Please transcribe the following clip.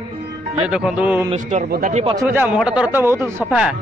ଇଏ ଦେଖନ୍ତୁ ମିଷ୍ଟର ବୋଦା, ଟିକେ ପଛକୁ ଯା, ମୁହଁଟା ତୋର ତ ବହୁତ ସଫା।